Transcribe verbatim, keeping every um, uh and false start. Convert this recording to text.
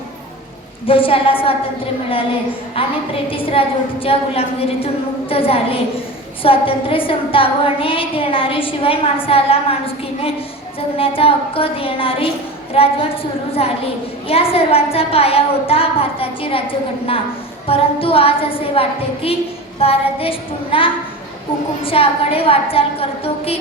देशाला स्वातंत्र्य मिळाले आणि ब्रिटिश राजवटीच्या गुलामगिरीतून मुक्त झाले. स्वातंत्र्य, समता व न्याय देणारी, शिवाय माणसाला माणुसकीने जगण्याचा हक्क देणारी राजवट सुरू झाली. या सर्वांचा पाया होता भारताची राज्यघटना. परंतु आज असे वाटते की भारत देश पुन्हा हुकुमशहाकडे वाटचाल करतो की.